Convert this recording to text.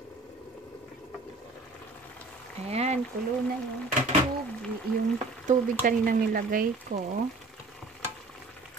Ayan, kulo na yung tubig kaninang nilagay ko.